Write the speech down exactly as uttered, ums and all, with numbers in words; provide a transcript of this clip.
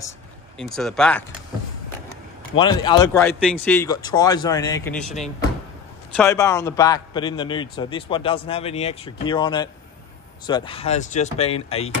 Into the back. One of the other great things here, you've got tri-zone air conditioning, tow bar on the back, but in the nude. So this one doesn't have any extra gear on it. So it has just been a